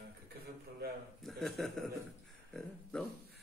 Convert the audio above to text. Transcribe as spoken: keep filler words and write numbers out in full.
Какъв е проблема? Какъв е проблем? ¿No?